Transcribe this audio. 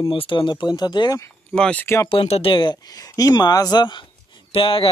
Mostrando a plantadeira. Bom, isso aqui é uma plantadeira Imasa, pega